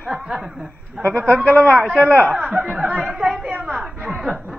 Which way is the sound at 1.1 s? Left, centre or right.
Left.